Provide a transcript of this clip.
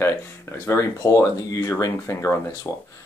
Okay, now it's very important that you use your ring finger on this one.